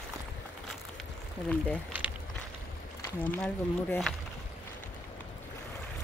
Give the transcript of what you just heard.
그런데 맑은 물에.